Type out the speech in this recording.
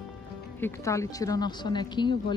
Rico tá ali tirando a sonequinha, eu vou